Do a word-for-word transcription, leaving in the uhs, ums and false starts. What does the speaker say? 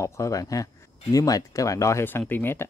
Thôi bạn ha. Nếu mà các bạn đo theo xăng ti mét á,